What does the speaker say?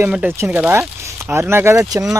Payment వచ్చింది కదా, అరుణ కదా చిన్న.